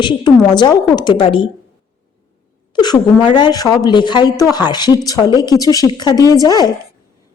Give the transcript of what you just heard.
একটু মজাও করতে পারি। তো সুকুমার রায়ের সব লেখাই তো হাসির ছলে কিছু শিক্ষা দিয়ে যায়।